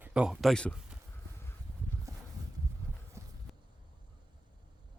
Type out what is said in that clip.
Nice.